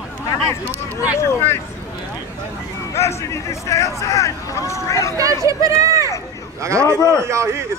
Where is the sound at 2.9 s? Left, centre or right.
Left.